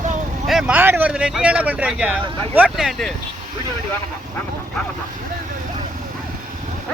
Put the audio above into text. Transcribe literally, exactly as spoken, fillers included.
ஏய், மாடு வருதுல, நீ என்ன பண்றீங்க? ஓட்டுனேண்டு. வீடியோ வண்டி வாங்கப்பா, வாங்கப்பா, வாங்கப்பா.